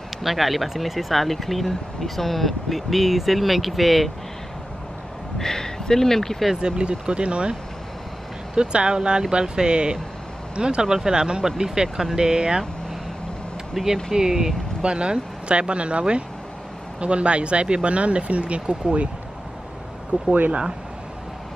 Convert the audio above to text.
Nan kay li, paske mesye sa li clean, se li menm ki fè zèb li tout kote, nou wè. Tout sa yo la, li pral fè, moun sa li pral fè la non, but li fè kann dèyè a. Li gen pye bannann, sa e bannann, pa vre? Nou konn ba yo, sa e pye bannann, lè fini li gen kokoye. Kokoye la.